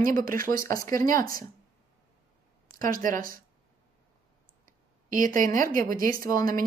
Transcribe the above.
Мне бы пришлось оскверняться каждый раз. И эта энергия бы действовала на меня.